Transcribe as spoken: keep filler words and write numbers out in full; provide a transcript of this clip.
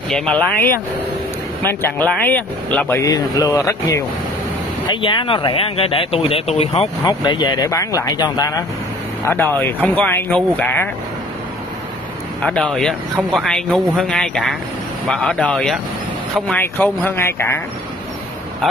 Vậy mà lái á, mấy anh chàng lái á, là bị lừa rất nhiều. Thấy giá nó rẻ cái để tôi để tôi hốt hốt để về để bán lại cho người ta đó. Ở đời không có ai ngu cả. Ở đời á, không có ai ngu hơn ai cả. Và ở đời á, không ai khôn hơn ai cả. Ở